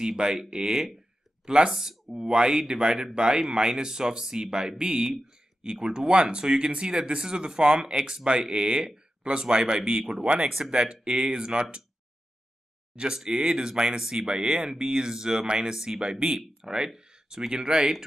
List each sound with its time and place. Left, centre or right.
0.0 s speech: centre
1.4 s speech: right
1.7 s speech: centre
10.2 s speech: right
13.1 s speech: centre
16.6 s a sound: centre
17.5 s speech: centre